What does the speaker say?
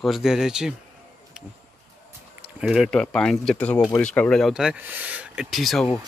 କରିଦିଆଯାଇଛି। ଏଠି ପାଣି ଯେତେ ସବୁ ଅପରିଷ୍କାର ଗୁଡ଼ା ଯାଉଥାଏ, ଏଠି ସବୁ।